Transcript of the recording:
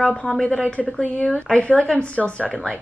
Brow pomade that I typically use. I feel like I'm still stuck in like